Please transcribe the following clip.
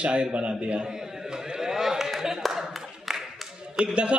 शायर बना दिया। एक दफा।